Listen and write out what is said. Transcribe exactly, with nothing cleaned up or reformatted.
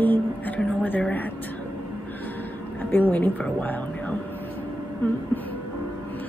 I don't know where they're at. I've been waiting for a while now. Mm.